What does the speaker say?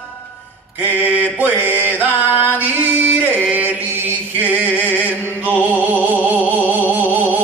que puedan ir eligiendo.